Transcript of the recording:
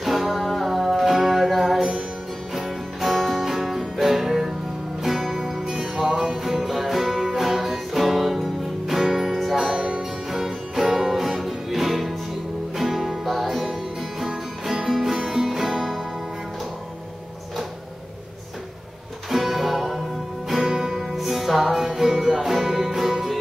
ค่า ใด เป็น ของที่ไม่น่าสน ใจ โดนเหวี่ยงทิ้ง ไป รักษาเท่าไรก็ไม่